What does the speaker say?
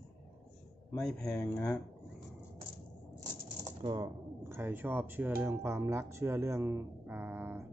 ไม่แพงนะฮะ ก็ใครชอบเชื่อเรื่องความรักเชื่อเรื่อง